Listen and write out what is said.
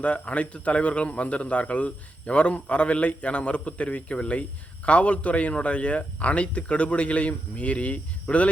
அனைத்து தலைவர்களும் வந்திருந்தார்கள். எவரும் வரவில்லை என மறுப்பு தெரிவிக்கவில்லை. காவல்துறையினுடைய அனைத்து கெடுபிடிகளையும் மீறி விடுதலை.